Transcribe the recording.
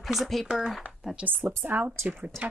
Piece of paper that just slips out to protect.